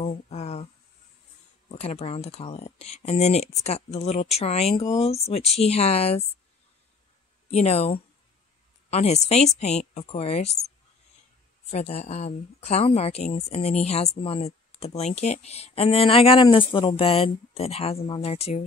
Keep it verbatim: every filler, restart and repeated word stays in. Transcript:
Uh, what kind of brown to call it. And then it's got the little triangles, which he has, you know, on his face paint, of course, for the um, clown markings. And then he has them on the, the blanket. And then I got him this little bed that has them on there too.